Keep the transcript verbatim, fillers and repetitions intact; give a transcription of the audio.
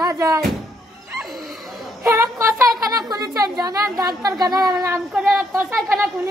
যায়। এরা কসাইখানা খুলেছেন জানেন, ডাক্তারখানা নাম করে এরা কসাইখানা খুলে।